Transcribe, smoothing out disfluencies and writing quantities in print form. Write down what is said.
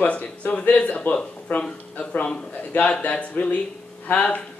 Question. So if there is a book from God that's really have